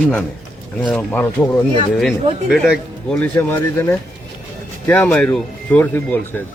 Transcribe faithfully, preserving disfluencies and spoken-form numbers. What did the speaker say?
નામે અને મારો છોકરો અંદર છે એને. બેટા, પોલીસે મારી તને? ક્યાં માર્યું? જોરથી બોલશે.